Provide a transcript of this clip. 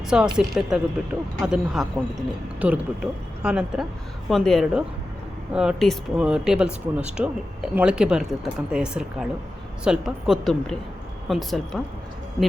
So ಆ ಸಿಪ್ಪೆ ತೆಗೆದ್ಬಿಟ್ಟು ಅದನ್ನು ಹಾಕ್ಕೊಂಡಿದ್ದೀನಿ ತುರಿದ್ಬಿಟ್ಟು. ಆನಂತರ ಒಂದೆರಡು ಟೇಬಲ್ ಸ್ಪೂನಷ್ಟು ಮೊಳಕೆ ಬರ್ತಿರ್ತಕ್ಕಂಥ ಹೆಸ್ರು ಕಾಳು, ಸ್ವಲ್ಪ ಕೊತ್ತಂಬರಿ, ಒಂದು ಸ್ವಲ್ಪ.